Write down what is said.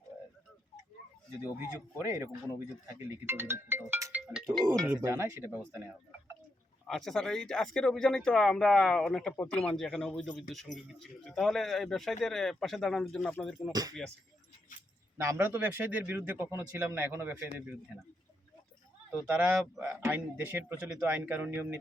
যদি অভিযোগ করে, এরকম কোনো অভিযোগ থাকে, লিখিত অভিযোগ কোথাও মানে কর্তৃপক্ষের কাছে জানায়, সেটা ব্যবস্থা নেওয়া হবে। আচ্ছা স্যার, এই আজকের অভিযানেই তো আমরা অনেকটা প্রতীয়মান যে এখানে অবৈধ বিদ্যুৎ সংযোগ বিচ্ছিন্ন হচ্ছে। তাহলে এই ব্যবসায়ীদের পাশে দাঁড়ানোর জন্য আপনাদের কোনো প্রক্রিয়া আছে? না, আমরা তো ব্যবসায়ীদের বিরুদ্ধে কখনো ছিলাম না, এখনো ব্যবসায়ীদের বিরুদ্ধে না। তো তারা আইন, দেশের প্রচলিত আইন কানুন নিয়ম।